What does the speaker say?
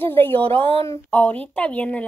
El de llorón. Ahorita viene.